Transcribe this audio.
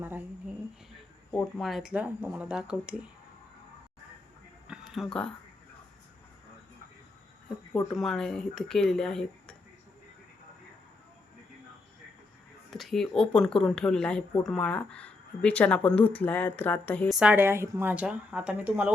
आहे. हे पोटमाळ्यातलं तुम्हाला दाखवते. हो का, हे पोटमाळे इथे केलेले आहेत. तर ही ओपन करून ठेवलेलं आहे पोटमाळा. बिछाना पण धुतला आहे. तर आता हे साड्या आहेत माझ्या. आता मी तुम्हाला.